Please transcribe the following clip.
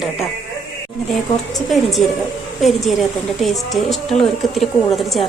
കേട്ടോ. പിന്നെ കുറച്ച് പെരുംജീരകത്തിന്റെ ടേസ്റ്റ് ഇഷ്ടമുള്ളവർക്ക് ഇത്തിരി കൂടുതൽ ചേർക്കാം.